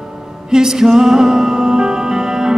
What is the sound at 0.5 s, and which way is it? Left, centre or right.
Music, centre.